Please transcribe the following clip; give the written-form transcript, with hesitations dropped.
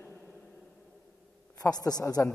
Fasst es als ein